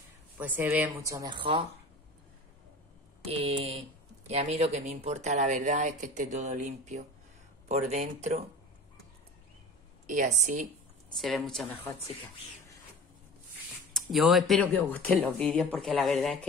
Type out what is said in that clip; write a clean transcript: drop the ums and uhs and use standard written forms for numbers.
Pues se ve mucho mejor. Y a mí lo que me importa, la verdad, es que esté todo limpio por dentro. Y así se ve mucho mejor, chicas. Yo espero que os gusten los vídeos porque la verdad es que